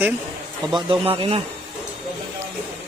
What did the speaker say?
Baba daw makina.